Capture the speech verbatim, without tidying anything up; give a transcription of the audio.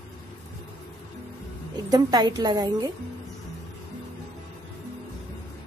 एकदम टाइट लगाएंगे।